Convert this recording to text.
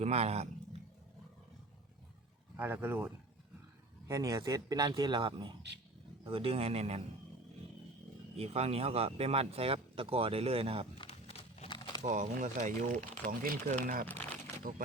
ขึ้นมานะครับ แล้วก็รูด แค่นี้ก็เสร็จเป็นอันเสร็จแล้วครับนี่ แล้วก็ดึงให้แน่นๆ อีกฝั่งนี้เขาก็ไปมัดใส่กับตะกร้อได้เลยนะครับ ก็ผมก็ใส่อยู่2 เส้นครึ่งนะครับตกไป